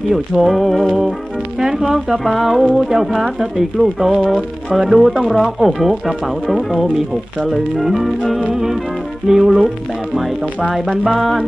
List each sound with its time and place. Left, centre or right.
0.1 s speech: centre
0.8 s music: centre
1.6 s speech: centre
4.4 s music: right
4.8 s music: centre
5.4 s speech: centre
9.3 s music: centre
10.7 s speech: centre